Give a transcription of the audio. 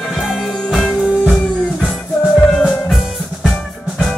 Daddy's girl.